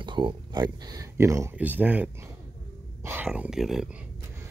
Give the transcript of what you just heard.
Cool. Like, you know, is that, I don't get it.